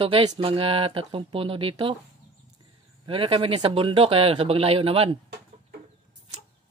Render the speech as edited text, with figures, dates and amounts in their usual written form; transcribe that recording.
Ito guys, mga tatlong puno dito. Meron kami din sa bundok, kaya sobrang layo naman.